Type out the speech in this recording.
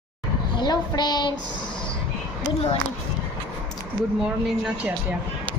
Hello friends, good morning. Good morning નથી અત્યારે.